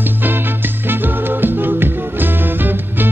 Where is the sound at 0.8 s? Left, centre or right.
Right.